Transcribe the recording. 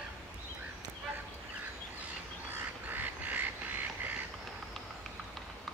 (no speech)